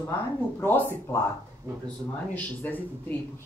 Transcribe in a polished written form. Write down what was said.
Prosek plate u obrazovanju je 63.500.